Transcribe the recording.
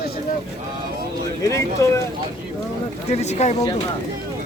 Nereye gitti o be? Delisi kayboldu.